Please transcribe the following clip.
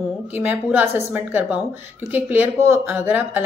कि मैं पूरा असेसमेंट कर पाऊँ, क्योंकि एक प्लेयर को अगर आप